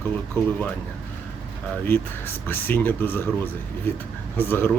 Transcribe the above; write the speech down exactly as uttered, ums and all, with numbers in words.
коливання від спасіння до загрози, від загрози.